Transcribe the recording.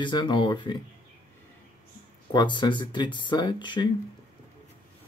19, 437.